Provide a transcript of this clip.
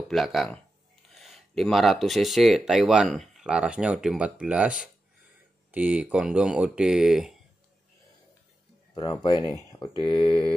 Belakang. 500 cc Taiwan, larasnya OD14, di kondom OD berapa ini? OD.